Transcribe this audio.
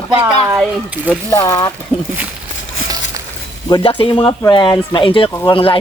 Bye! Good luck! Good luck sa inyong mga friends. Ma-enjoy ko ang life.